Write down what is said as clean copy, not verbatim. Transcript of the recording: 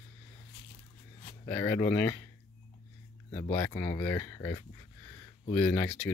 That red one there, and that black one over there, right, will be the next two.